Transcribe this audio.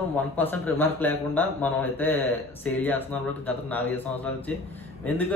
1% remark లేకుండా మనం అయితే సేల్ చేస్తున్నాం అనమాట గత 4-5 సంవత్సరాల నుంచి. ఎందుకు?